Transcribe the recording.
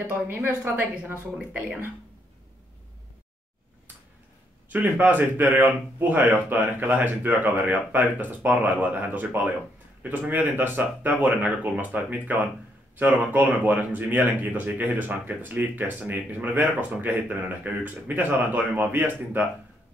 Ja toimii myös strategisena suunnittelijana. Sylin pääsihteeri on puheenjohtajan ehkä läheisin työkaveri ja päivittäistä sparrailua tähän tosi paljon. Nyt jos mä mietin tässä tämän vuoden näkökulmasta, että mitkä on seuraavan 3 vuoden semmoisia mielenkiintoisia kehityshankkeita tässä liikkeessä, niin semmoinen verkoston kehittäminen on ehkä yksi. Että miten saadaan toimimaan viestintä,